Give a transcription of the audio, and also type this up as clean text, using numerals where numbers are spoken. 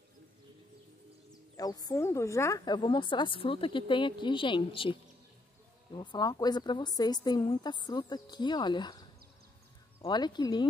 É o fundo já? Eu vou mostrar as frutas que tem aqui, gente. Eu vou falar uma coisa pra vocês, tem muita fruta aqui, olha. Olha que lindo.